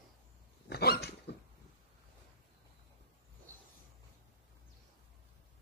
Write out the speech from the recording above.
(no speech)